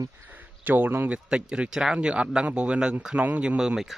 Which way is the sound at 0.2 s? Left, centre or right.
Right.